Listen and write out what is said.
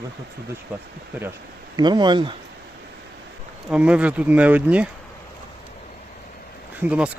Выход судачка з-під коряжки. Нормально. А ми вже тут не одні. До нас.